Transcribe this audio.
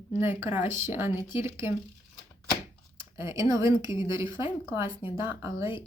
Найкраще, а не тільки. І новинки від Oriflame класні, да, але